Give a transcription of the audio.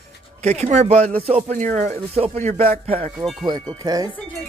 Okay, come here, bud. Let's open your backpack real quick, okay?